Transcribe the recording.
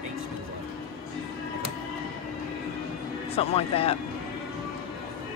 8 spins left. Something like that.